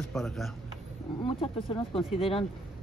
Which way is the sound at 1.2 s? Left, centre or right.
Centre.